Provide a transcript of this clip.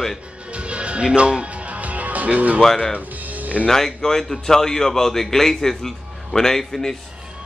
It. You know, this is what and I'm going to tell you about the glazes when I finish.